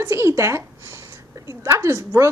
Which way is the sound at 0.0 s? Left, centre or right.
Right.